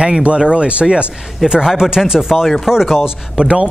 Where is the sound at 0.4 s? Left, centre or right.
Right.